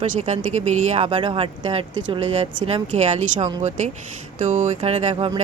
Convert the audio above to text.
সেখান থেকে বেরিয়ে আবারও হাঁটতে হাঁটতে চলে যাচ্ছিলাম খেয়ালি সংঘতে। তো এখানে দেখো আমরা।